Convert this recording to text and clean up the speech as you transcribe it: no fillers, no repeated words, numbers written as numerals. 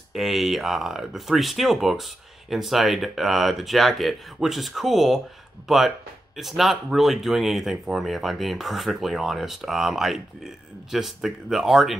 The three steelbooks inside the jacket, which is cool, but it's not really doing anything for me, if I'm being perfectly honest. The art in